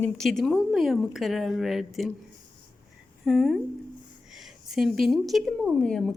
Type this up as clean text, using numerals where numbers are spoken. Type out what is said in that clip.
Benim kedim olmaya mı karar verdin? Hı? Sen benim kedim olmaya mı?